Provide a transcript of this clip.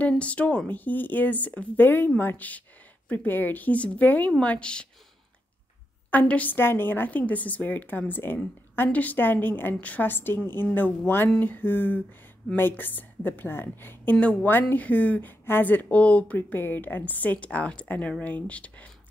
Storm. He is very much prepared. He's very much understanding, and I think this is where it comes in, understanding and trusting in the one who makes the plan, in the one who has it all prepared and set out and arranged.